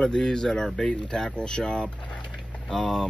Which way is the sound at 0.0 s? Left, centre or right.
Left.